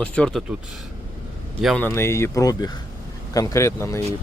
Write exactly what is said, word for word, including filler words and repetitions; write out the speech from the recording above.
Стерто тут явно не її пробіг, конкретно не її.